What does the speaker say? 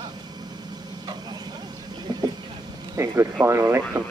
And good final lap from